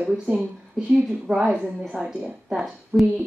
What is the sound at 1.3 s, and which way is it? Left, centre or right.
Speech, centre.